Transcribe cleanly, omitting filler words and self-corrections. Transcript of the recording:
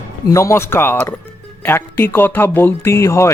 নমস্কার। একটি কথা বলতেই হয়।